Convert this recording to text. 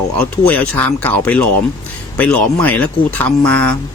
เอาถ้วยเอาชามเก่าไปหลอม ไปหลอมใหม่แล้วกูทำมา